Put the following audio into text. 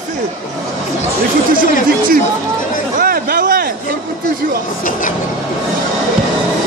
Il faut toujours une victime. Ouais, bah ouais. Il faut toujours.